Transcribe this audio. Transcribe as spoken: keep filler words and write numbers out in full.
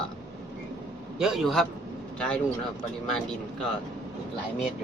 เยอะอยู่ครับใช้นู่นครับปริมาณดินก็อีกหลายเมตรอยู่